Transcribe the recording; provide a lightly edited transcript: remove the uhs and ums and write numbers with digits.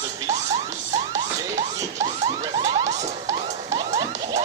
The Beat J Remix.